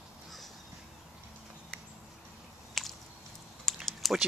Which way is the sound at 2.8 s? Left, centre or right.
Centre.